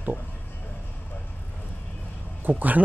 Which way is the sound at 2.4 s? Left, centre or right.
Right.